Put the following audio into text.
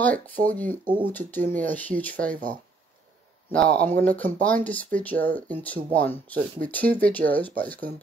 Like for you all to do me a huge favour. Now I'm going to combine this video into one, so it can be two videos, but it's going to